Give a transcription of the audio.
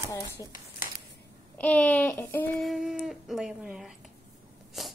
Ahora sí. Voy a poner aquí.